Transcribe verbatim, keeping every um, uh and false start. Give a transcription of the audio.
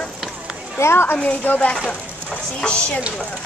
Now I'm gonna go back up. See Schindler.